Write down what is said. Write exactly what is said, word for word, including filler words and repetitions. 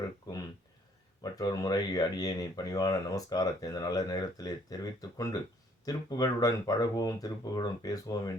அனைவருக்கும் மற்றொரு முறை அடியேனின் பணிவான நமஸ்காரத்தை இந்த நல்ல நேரத்திலே தெரிவித்துக் கொண்டு, திருப்புகழுடன் பழகுவோம், திருப்புகழுடன் பேசுவோம்.